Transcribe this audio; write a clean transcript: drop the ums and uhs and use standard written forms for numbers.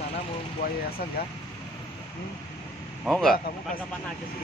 Sana mau buat yayasan ya? Mau nggak? Kamu Kapan-kapan aja sih.